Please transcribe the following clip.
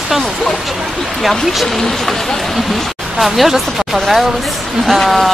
Обстановка очень необычная и интересная. Мне ужасно понравилось.